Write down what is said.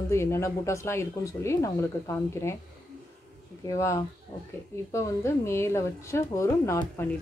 வந்து என்னென்ன பூட்டாஸ்லாம் இருக்குன்னு சொல்லி நான் உங்களுக்கு காமிக்கிறேன். ஓகேவா? ஓகே, இப்போ வந்து மேலே வச்சு ஒரு நாட் பண்ணிட்டேன்.